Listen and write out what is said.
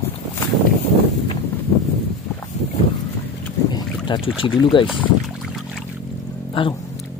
Kita cuci dulu guys. Aduh.